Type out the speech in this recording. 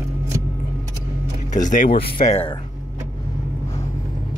Because they were fair.